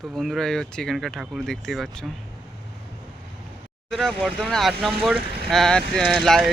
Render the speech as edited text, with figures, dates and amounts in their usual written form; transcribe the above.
তো বন্ধুরা, এই হচ্ছে এখানকার ঠাকুর, দেখতেই পাচ্ছ। বন্ধুরা, বর্ধমানে 8 নম্বর।